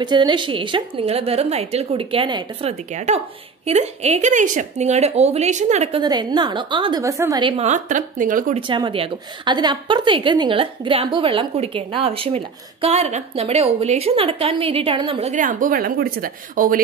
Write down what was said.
വെച്ചതിന് ശേഷം നിങ്ങൾ വെറും വയറ്റിൽ കുടിക്കാനായിട്ട് ശ്രദ്ധിക്കുക കേട്ടോ. ഇത് ഏകദേശം നിങ്ങളുടെ ഓവുലേഷൻ നടക്കുന്നത് എന്നാണോ ആ ദിവസം വരെ മാത്രം നിങ്ങൾ കുടിച്ചാൽ മതിയാകും. അതിനപ്പുറത്തേക്ക് നിങ്ങൾ ഗ്രാമ്പു വെള്ളം കുടിക്കേണ്ട ആവശ്യമില്ല. കാരണം നമ്മുടെ ഓവുലേഷൻ നടക്കാൻ വേണ്ടിയിട്ടാണ് നമ്മൾ ഗ്രാമ്പു വെള്ളം കുടിച്ചത്.